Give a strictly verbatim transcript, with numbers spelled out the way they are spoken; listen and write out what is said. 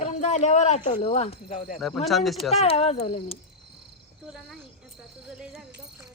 झाल्यावर आठवलं वा. नाही, पण छान दिसते असं. टाळ्या वाजवलं मी. तुला नाही आता, तुझं लय झालं डॉक्टर.